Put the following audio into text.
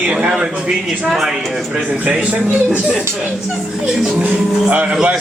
Haven't finished my presentation. By